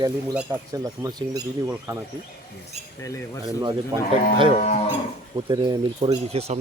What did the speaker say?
પહેલી મુલાકાત છે. લખમણસિંહને જૂની ઓળખાણ હતી અને એમનો આજે કોન્ટેક્ટ થયો. પોતેને મિલકોરેજ વિશે.